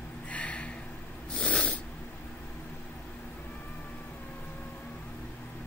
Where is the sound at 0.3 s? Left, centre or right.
Left.